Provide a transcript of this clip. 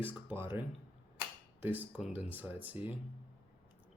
Тиск пари, тиск конденсації.